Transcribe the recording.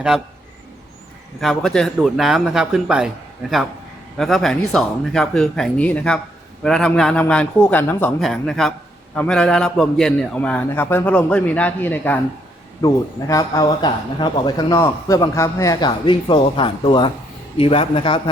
นะครับ ก็จะดูดน้ำนะครับขึ้นไปนะครับ แล้วก็แผงที่2นะครับคือแผงนี้นะครับ เวลาทำงานทำงานคู่กันทั้งสองแผงนะครับทำให้เราได้รับลมเย็นเนี่ยออกมานะครับ เพราะฉะนั้นพัดลมก็จะมีหน้าที่ในการดูดนะครับ เอาอากาศนะครับออกไปข้างนอก เพื่อบังคับให้อากาศวิ่ง flow ผ่านตัว evap นะครับ